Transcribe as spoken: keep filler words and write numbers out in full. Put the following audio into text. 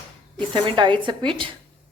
इथं मी डाळीचं पीठ.